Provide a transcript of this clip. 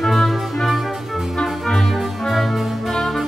(no speech)